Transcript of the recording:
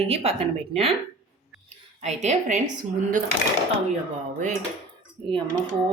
పక్కన పెట్టినా. అయితే ఫ్రెండ్స్, ముందుగా అయ్యో బాబోయ్, ఈ అమ్మ.